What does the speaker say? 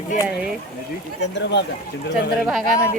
आहे. चंद्रभागा. चंद्रभागा नदी.